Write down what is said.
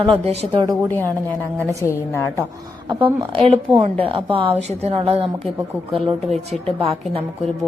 ഉദ്ദേശത്തോടു കൂടിയാണ് ഞാൻ അങ്ങനെ ചെയ്യുന്നത് കേട്ടോ. അപ്പം എളുപ്പമുണ്ട്. അപ്പോൾ ആവശ്യത്തിനുള്ളത് നമുക്കിപ്പോൾ കുക്കറിലോട്ട് വെച്ചിട്ട് ബാക്കി നമുക്കൊരു